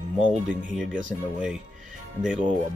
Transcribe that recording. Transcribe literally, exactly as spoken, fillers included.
Molding here gets in the way and they go.